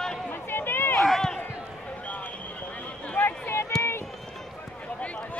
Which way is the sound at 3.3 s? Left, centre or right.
Left.